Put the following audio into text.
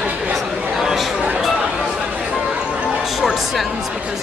Short sentence because